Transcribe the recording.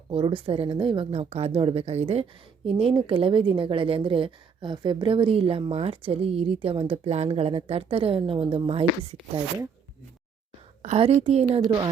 ಹೊರಡಿಸ್ತಾರೆ ಅನ್ನೋದು ಇವಾಗ ನಾವು ಕಾದು ನೋಡಬೇಕಾಗಿದೆ. ಇನ್ನೇನು ಕೆಲವೇ ದಿನಗಳಲ್ಲಿ, ಅಂದರೆ ಫೆಬ್ರವರಿ ಇಲ್ಲ ಮಾರ್ಚಲ್ಲಿ ಈ ರೀತಿಯ ಒಂದು ಪ್ಲ್ಯಾನ್ಗಳನ್ನು ತರ್ತಾರೆ ಅನ್ನೋ ಒಂದು ಮಾಹಿತಿ ಸಿಗ್ತಾ ಇದೆ. ಆ ರೀತಿ ಏನಾದರೂ.